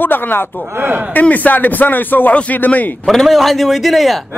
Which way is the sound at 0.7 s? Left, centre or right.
Right.